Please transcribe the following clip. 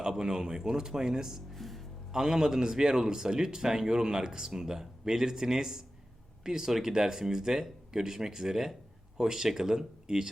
Abone olmayı unutmayınız. Anlamadığınız bir yer olursa lütfen yorumlar kısmında belirtiniz. Bir sonraki dersimizde görüşmek üzere. Hoşçakalın. İyi.